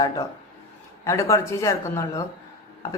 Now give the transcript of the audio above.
കേട്ടോ. അവിടെ കുറച്ച് ചേർക്കുന്നുള്ളൂ. അപ്പോൾ.